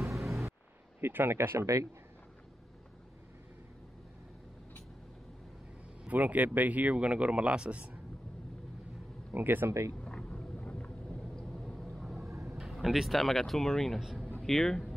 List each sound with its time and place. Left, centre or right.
0.0 s music: centre
1.0 s speech: right
6.0 s speech: right
9.3 s speech: right
10.0 s vehicle: centre
11.3 s vehicle: centre
12.5 s speech: centre
14.0 s a sound: centre
14.4 s speech: centre